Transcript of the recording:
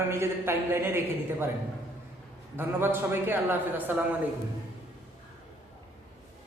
নিজেদের টাইম লাইনে রেখে দিতে পারেন। ধন্যবাদ সবাইকে, আল্লাহ হাফিজ, আসসালামু আলাইকুম।